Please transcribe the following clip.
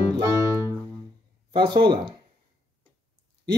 Lá. Fá, Sol, Lá.